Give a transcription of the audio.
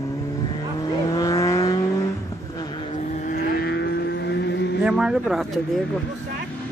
Andiamo alle braccia, Diego.